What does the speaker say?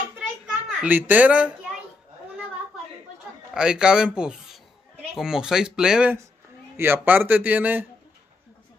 Hay tres camas. Litera. Aquí hay una abajo, hay un colchón. Ahí caben pues como 6 plebes. Y aparte tiene.